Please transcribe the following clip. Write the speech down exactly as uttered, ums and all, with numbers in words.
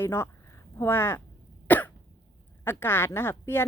เนาะเพราะว่า อากาศนะคะเปลี่ยน